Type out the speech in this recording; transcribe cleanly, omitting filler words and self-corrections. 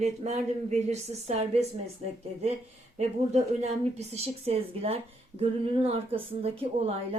Merdi mi belirsiz serbest meslek dedi. Ve burada önemli psişik sezgiler, görünümün arkasındaki olaylar.